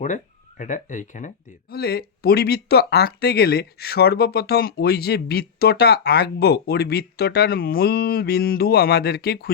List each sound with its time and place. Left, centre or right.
0.6 s speech: left
1.7 s speech: left